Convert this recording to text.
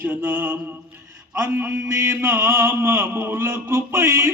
అన్ని నామములకు పై.